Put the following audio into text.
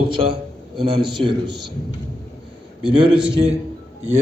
Oldukça önemsiyoruz. Biliyoruz ki.